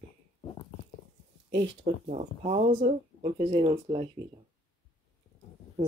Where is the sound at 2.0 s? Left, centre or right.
Right.